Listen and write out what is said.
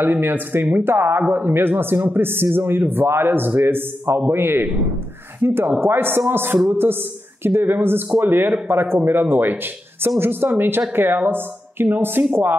Alimentos que têm muita água e mesmo assim não precisam ir várias vezes ao banheiro. Então, quais são as frutas que devemos escolher para comer à noite? São justamente aquelas que não se enquadram.